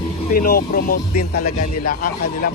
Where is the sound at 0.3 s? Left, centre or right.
Left.